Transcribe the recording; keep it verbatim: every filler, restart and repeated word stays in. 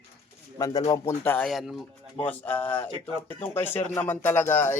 Mandalawang punta, ayan boss. Ah, ito, itong kay sir naman talaga.